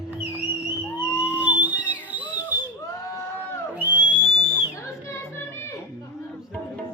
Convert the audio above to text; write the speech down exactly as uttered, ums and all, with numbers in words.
ನಮಸ್ಕಾರ ಸ್ವಾಮಿ.